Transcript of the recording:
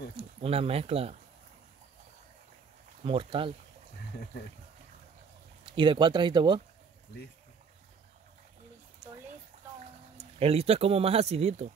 Una mezcla mortal. ¿Y de cuál trajiste vos? Listo. Listo, listo. El listo es como más acidito.